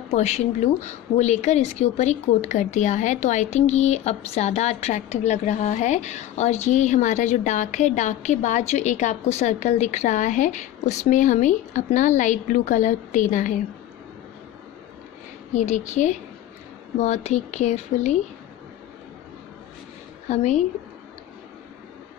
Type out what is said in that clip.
Persian blue वो लेकर इसके ऊपर एक कोट कर दिया है। तो I think ये अब ज़्यादा अट्रैक्टिव लग रहा है। और ये हमारा जो डार्क है, डार्क के बाद जो एक आपको सर्कल दिख रहा है उसमें हमें अपना light blue colour देना है। ये देखिए, बहुत ही केयरफुली हमें।